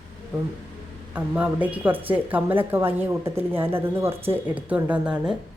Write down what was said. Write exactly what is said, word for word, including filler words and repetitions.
അപ്പം അമ്മ അവിടേക്ക് കുറച്ച് കമ്മലൊക്കെ വാങ്ങിയ കൂട്ടത്തിൽ ഞാനതൊന്ന് കുറച്ച് എടുത്തുകൊണ്ടുവന്നാണ്.